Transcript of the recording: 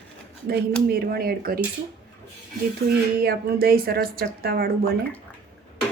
દહીંનું મેરવણ add કરીશું, જેથી આપણું દહીં સરસ ચકતાવાળું બને.